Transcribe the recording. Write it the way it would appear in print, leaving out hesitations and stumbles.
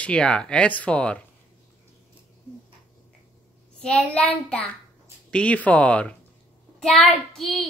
S for Sri Lanka. T for Turkey.